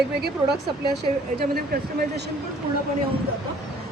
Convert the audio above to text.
वेगवेगळे प्रोडक्ट्स आपल्या याच्यामध्ये कस्टमायझेशन पण पूर्णपणे होऊन जातं.